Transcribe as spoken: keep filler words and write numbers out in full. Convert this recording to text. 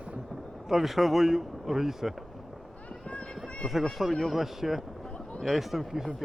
Tam mieszkają moi rodzice. Dlatego sorry, nie obraź się. Ja jestem kibicem.